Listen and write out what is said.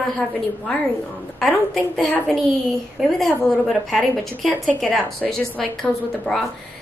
Not have any wiring on them. I don't think they have any, maybe they have a little bit of padding, but you can't take it out. So it just like comes with the bra.